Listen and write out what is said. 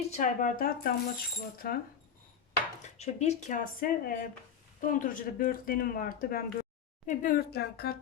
Bir çay bardağı damla çikolata. Şöyle bir kase dondurucuda böğürtlenim vardı. Ben ve böğürtlen kat.